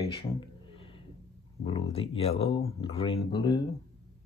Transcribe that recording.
Blue, the yellow, green, blue.